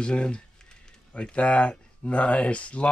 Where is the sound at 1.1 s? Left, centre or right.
Left.